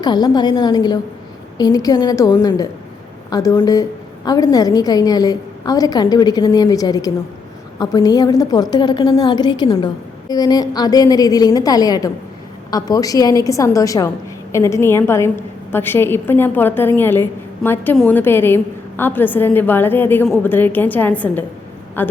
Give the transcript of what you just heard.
കള്ളം പറയുന്നതാണെങ്കിലോ? എനിക്കും അങ്ങനെ തോന്നുന്നുണ്ട്. അതുകൊണ്ട് അവിടുന്ന് ഇറങ്ങിക്കഴിഞ്ഞാൽ അവരെ കണ്ടുപിടിക്കണമെന്ന് ഞാൻ വിചാരിക്കുന്നു. അപ്പോൾ നീ അവിടുന്ന് പുറത്ത് കിടക്കണമെന്ന് ആഗ്രഹിക്കുന്നുണ്ടോ? ഇവന് അതേ എന്ന രീതിയിൽ ഇങ്ങനെ തലയാട്ടും. അപ്പോൾ ഷിയാനയ്ക്ക് സന്തോഷമാവും. എന്നിട്ട് നീയാൻ പറയും, പക്ഷേ ഇപ്പം ഞാൻ പുറത്തിറങ്ങിയാൽ മറ്റു 3 പേരെയും ആ പ്രസിഡന്റ് വളരെയധികം ഉപദ്രവിക്കാൻ ചാൻസ് ഉണ്ട്.